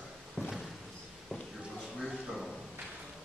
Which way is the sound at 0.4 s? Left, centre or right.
Centre.